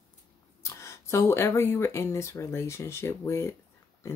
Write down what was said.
So whoever you were in this relationship with, in